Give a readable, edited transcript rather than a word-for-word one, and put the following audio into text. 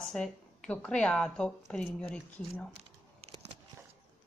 Che ho creato per il mio orecchino.